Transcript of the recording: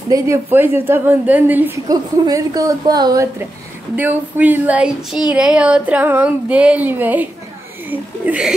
Daí depois eu tava andando, ele ficou com medo e colocou a outra. Daí eu fui lá e tirei a outra mão dele, velho.